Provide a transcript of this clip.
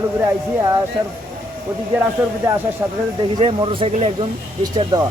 করে আইছি, আসার ওদিকে রাস্তার উপরে আসার সাথে সাথে দেখি যে মোটর সাইকেলে একজন স্টার্ট দেওয়া।